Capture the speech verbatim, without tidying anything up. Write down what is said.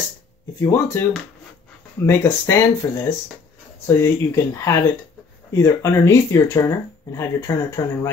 If you want to, make a stand for this so that you can have it either underneath your turner and have your turner turning right.